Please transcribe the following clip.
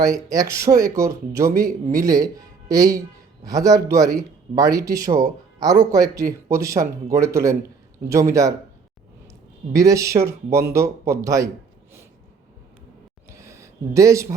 প্রায় 100 একর জমি মিলে এই হাজারদুয়ারি বাড়িটি সহ আরও কয়েকটি প্রতিষ্ঠান গড়ে তোলেন জমিদার বীরেশ্বর বন্দ্যোপাধ্যায়। দেশ।